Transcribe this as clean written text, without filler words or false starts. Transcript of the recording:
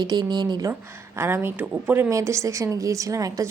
এটাই নিয়ে নিল। আর আমি একটু উপরে মেয়েদের সেকশনে গিয়েছিলাম একটা।